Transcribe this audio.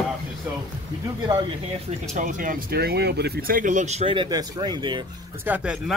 Options. So you do get all your hands-free controls here on the steering wheel, but if you take a look straight at that screen there, it's got that